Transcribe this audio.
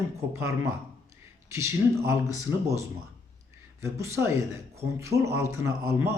Koparma, kişinin algısını bozma ve bu sayede kontrol altına alma.